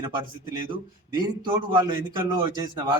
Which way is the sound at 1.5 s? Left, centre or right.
Centre.